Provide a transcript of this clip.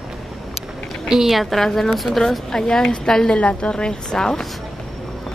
Y atrás de nosotros, allá está el de la Torre South.